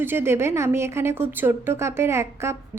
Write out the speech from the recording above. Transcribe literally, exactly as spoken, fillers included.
বুঝে দেবেন। আমি এখানে খুব ছোট্ট কাপের এক কাপ।